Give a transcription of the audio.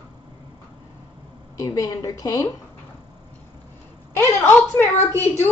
Evander Kane. And an Ultimate Rookie